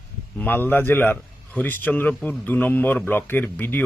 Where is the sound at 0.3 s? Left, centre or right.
Left.